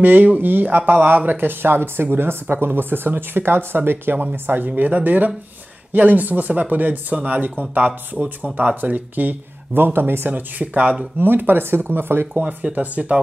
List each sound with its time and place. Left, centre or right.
0.0 s speech: right
4.6 s speech: right
10.3 s speech: right
11.1 s speech: right
12.8 s speech: right